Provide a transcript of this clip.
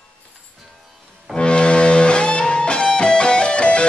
(no speech)